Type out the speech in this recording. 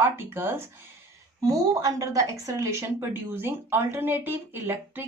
Particles move under the acceleration, producing alternative electric.